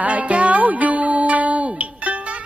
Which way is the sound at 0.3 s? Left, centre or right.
Right.